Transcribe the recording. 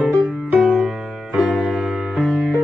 (no speech)